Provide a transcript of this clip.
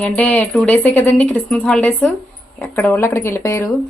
అంటే 2 డేసే కదండి క్రిస్మస్ హాలిడేస్, ఎక్కడ వాళ్ళు అక్కడికి వెళ్ళిపోయారు.